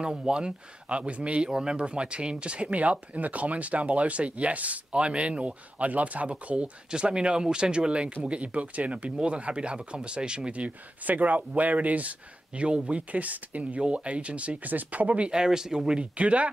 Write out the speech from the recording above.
One-on-one with me or a member of my team, just hit me up in the comments down below. Say, yes, I'm in, or I'd love to have a call. Just let me know and we'll send you a link and we'll get you booked in. I'd be more than happy to have a conversation with you. Figure out where it is you're weakest in your agency, because there's probably areas that you're really good at.